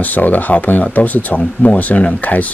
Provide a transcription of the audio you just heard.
熟的好朋友，都是从陌生人开始。